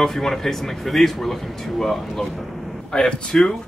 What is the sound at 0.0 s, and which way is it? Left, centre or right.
A man's voice, centre.